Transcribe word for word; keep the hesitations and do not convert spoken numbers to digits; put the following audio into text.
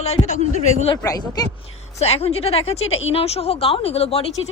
আসবে তখন কিন্তু regular price. ওকে, সো এখন যেটা দেখাচ্ছি এটা ইনার সহ গাউন। এগুলো বডি।